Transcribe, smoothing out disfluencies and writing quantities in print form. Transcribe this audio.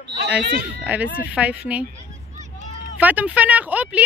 Hy was nie 5 nie. Vat hom vinnig op, Leo.